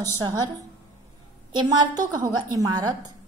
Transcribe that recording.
शहर। इमारतों का होगा इमारत।